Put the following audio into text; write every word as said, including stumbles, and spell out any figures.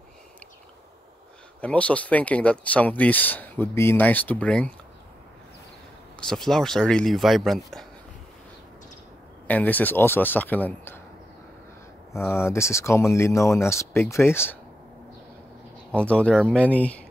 I'm also thinking that some of these would be nice to bring because the flowers are really vibrant. And this is also a succulent. Uh, this is commonly known as pig face, although there are many